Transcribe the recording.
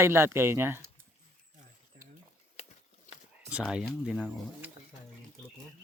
Lahat kayo niya. Sayang, di na ako.